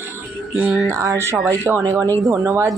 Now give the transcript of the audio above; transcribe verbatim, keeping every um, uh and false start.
আর সবাইকে অনেক অনেক ধন্যবাদ।